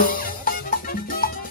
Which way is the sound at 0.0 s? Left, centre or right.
Left.